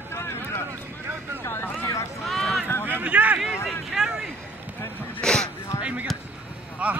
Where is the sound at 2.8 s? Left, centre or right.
Right.